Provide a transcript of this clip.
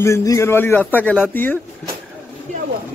लिंजीगंज वाली रास्ता कहलाती है। क्या हुआ?